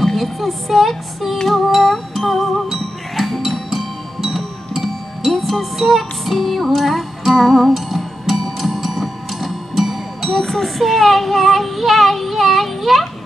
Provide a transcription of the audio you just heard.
It's a sexy world. It's a sexy world. It's a sexy, yeah, yeah, yeah, yeah.